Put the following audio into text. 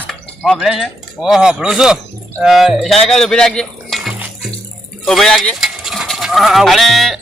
હોભળે છે? ઓ, હોભળું છું. સાયકલ ઊભી રાખજે, ઊભી રાખજે. અરે.